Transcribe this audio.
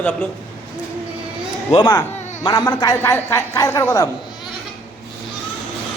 డబ్బులు ఓమా మన అమ్మని కాయలు కాయలు కాయలు కాడ పోదాం.